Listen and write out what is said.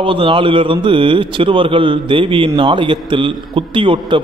நாளிலிருந்து சிறுவர்கள் தேவியின் ஆலயத்தில் குத்தியோட்ட